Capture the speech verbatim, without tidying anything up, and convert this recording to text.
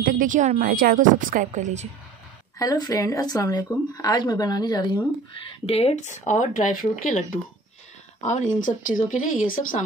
तक देखिए और हमारे चैनल को सब्सक्राइब कर लीजिए। हेलो फ्रेंड, अस्सलाम वालेकुम। आज मैं बनाने जा रही हूँ डेट्स और ड्राई फ्रूट के लड्डू, और इन सब चीज़ों के लिए ये सब सामान।